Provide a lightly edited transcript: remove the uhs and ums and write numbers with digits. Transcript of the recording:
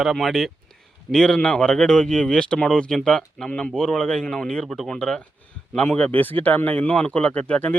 ಮಾಡಿ ನೀರನ್ನು ಹೊರಗಡೆ ಹೋಗಿ ವೇಸ್ಟ್ ಮಾಡೋದಕ್ಕಿಂತ ನಮ್ಮ ನಮ್ಮ ಬೋರ್ ಒಳಗೆ ಹಿಂಗೆ ನಾವು ನೀರು ಬಿಟ್ಕೊಂಡ್ರೆ ನಮಗೆ ಬೇಸ್ಗೆ ಟೈಮ್ನಾಗ ಇನ್ನೂ ಅನುಕೂಲ ಆಕೈತಿ. ಯಾಕಂದ್ರೆ.